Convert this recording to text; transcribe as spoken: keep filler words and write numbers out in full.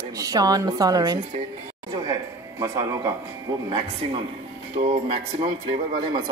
Shan masala in. जो है मसालों का वो मैक्सिमम है, तो मैक्सिमम फ्लेवर वाले मसाले।